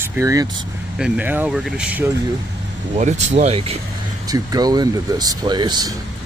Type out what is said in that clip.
Experience, and now we're going to show you what it's like to go into this place.